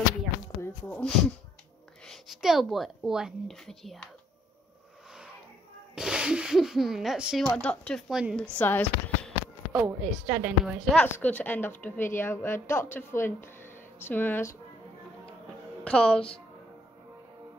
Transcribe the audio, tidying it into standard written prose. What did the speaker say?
Be angry, but still will end the video. Let's see what Dr. Flynn says. Oh, it's dead anyway, so that's good to end off the video. Dr. Flynn says, cause.